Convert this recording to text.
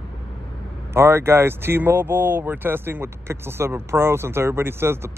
All right, guys, T-Mobile, we're testing with the Pixel 7 Pro since everybody says the